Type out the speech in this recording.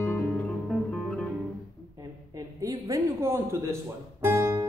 And when you go on to this one,